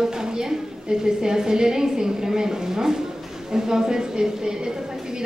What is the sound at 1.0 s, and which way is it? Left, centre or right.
Speech, right.